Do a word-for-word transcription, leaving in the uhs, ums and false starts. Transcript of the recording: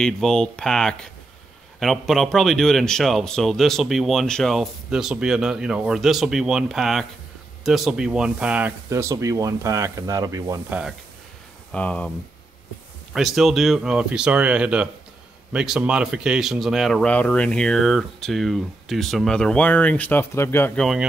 Volt pack. And I'll, but I'll probably do it in shelves. So this will be one shelf, this will be another, you know, or this will be one pack, this will be one pack, this will be one pack, and that'll be one pack. Um, I still do, oh, if you're sorry, I had to make some modifications and add a router in here to do some other wiring stuff that I've got going